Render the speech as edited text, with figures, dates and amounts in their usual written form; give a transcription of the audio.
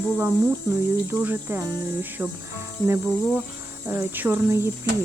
Була мутною і дуже темною, щоб не було чорної піни.